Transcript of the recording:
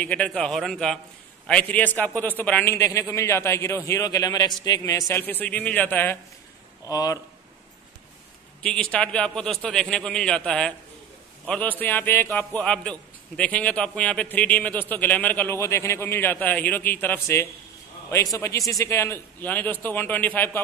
Indicator का, horn का, i3S का आपको दोस्तों ब्रांडिंग देखने को मिल जाता है। हीरो ग्लैमर एक्सटेक में सेल्फी स्विच भी मिल जाता है और किक स्टार्ट भी आपको दोस्तों देखने को मिल जाता है। और दोस्तों यहाँ पे एक आपको आप देखेंगे तो आपको यहाँ पे 3D में दोस्तों ग्लैमर का लोगो देखने को मिल जाता है हीरो की तरफ से। और 125 सीसी का यानी दोस्तों 125 का।